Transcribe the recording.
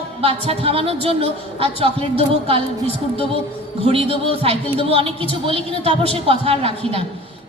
বাচ্চা থামানোর জন্য আর চকলেট দেবো, কাল বিস্কুট দেবো, ঘড়ি দেবো, সাইকেল দেবো, অনেক কিছু বলি, কিন্তু তারপর সে কথা আর রাখি না।